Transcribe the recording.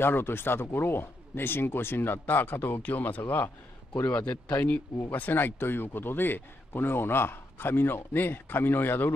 やろうとしたところ、ね、信仰心だった加藤清正がこれは絶対に動かせないということで、このような神の宿る。